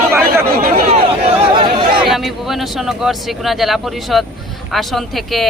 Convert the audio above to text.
আমি ভুবনেশ্বরনগর শ্রীকোনা জেলা পরিষদ আসন থেকে।